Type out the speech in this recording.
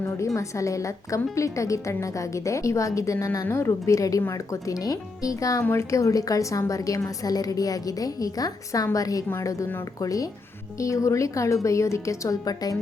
ನೋಡಿ, ಮಸಾಲೆ ಎಲ್ಲ ಕಂಪ್ಲೀಟಾಗಿ ತಣ್ಣಗಾಗಿದೆ. ಇವಾಗ ಇದನ್ನು ನಾನು ರುಬ್ಬಿ ರೆಡಿ ಮಾಡ್ಕೋತೀನಿ. ಈಗ ಮೊಳಕೆ ಹುರುಳಿಕಾಳು ಸಾಂಬಾರ್ಗೆ ಮಸಾಲೆ ರೆಡಿಯಾಗಿದೆ. ಈಗ ಸಾಂಬಾರು ಹೇಗೆ ಮಾಡೋದು ನೋಡ್ಕೊಳ್ಳಿ. ಈ ಹುರುಳಿಕಾಳು ಬೇಯೋದಕ್ಕೆ ಸ್ವಲ್ಪ ಟೈಮ್.